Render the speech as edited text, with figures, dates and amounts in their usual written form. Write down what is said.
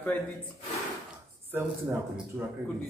Credit. ₦70 kò lè tó ra credit.